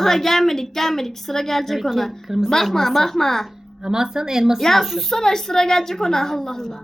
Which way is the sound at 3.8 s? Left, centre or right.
Centre.